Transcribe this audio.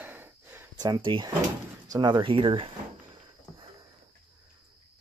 It's empty. It's another heater.